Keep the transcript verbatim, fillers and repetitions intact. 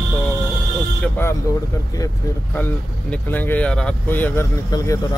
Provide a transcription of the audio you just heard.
तो उसके बाद लोड करके फिर कल निकलेंगे या रात को ही अगर निकल गए तो।